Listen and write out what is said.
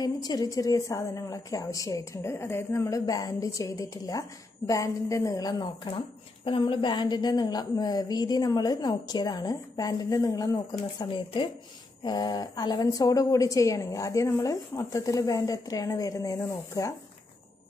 അതിന് ചെറിയ ചെറിയ സാധനങ്ങളൊക്കെ ആവശ്യമായിട്ടുണ്ട്. അതായത് നമ്മൾ ബാൻഡ് ചെയ്തിട്ടില്ല, ബാൻഡിന്റെ നീളം നോക്കണം. അപ്പോൾ നമ്മൾ ബാൻഡിന്റെ നീളം വീതി നമ്മൾ നോക്കിയതാണ്. ബാൻഡിന്റെ നീളം നോക്കുന്ന സമയത്ത് അലവൻസോട് കൂടി ചെയ്യണമെങ്കിൽ ആദ്യം നമ്മൾ മൊത്തത്തിൽ ബാൻഡ് എത്രയാണ് വരുന്നതെന്ന് നോക്കുക.